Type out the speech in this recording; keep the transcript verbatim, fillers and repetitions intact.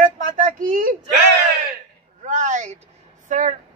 Mata ki Jai. Right. Sir.